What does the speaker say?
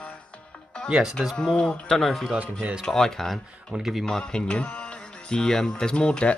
Yeah, so there's more, don't know if you guys can hear this, but I can. I'm going to give you my opinion. There's more depth.